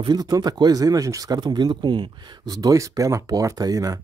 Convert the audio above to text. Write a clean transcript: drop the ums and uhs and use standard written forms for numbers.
Vindo tanta coisa aí, né, gente? Os caras estão vindo com os dois pés na porta aí, né?